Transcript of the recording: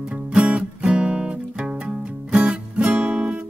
(no speech)